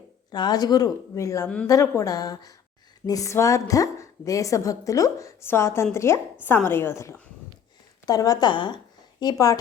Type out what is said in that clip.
రాజ్గురు వీళ్ళందరూ కూడా నిస్వార్థ దేశభక్తులు, స్వాతంత్ర్య సమరయోధులు. తర్వాత ఈ పాఠ.